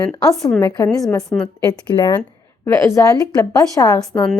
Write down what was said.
Asıl mekanizmasını etkileyen ve özellikle baş ağrısına.